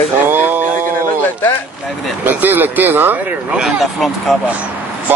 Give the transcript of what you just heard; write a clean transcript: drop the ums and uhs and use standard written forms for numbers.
Oh. Is it gonna look like that? Like that. Like this, huh? And the front cover.